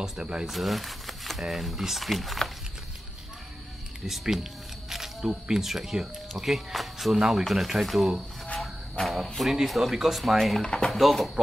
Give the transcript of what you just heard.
Stabilizer and this pin, two pins right here. Okay, so now we're gonna try to put in this door because my door got problem.